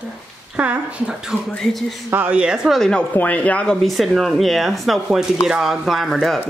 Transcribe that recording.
Huh? Not doing my edges. Oh yeah, it's really no point. You all going to be sitting there. Yeah, it's no point to get all glamored up.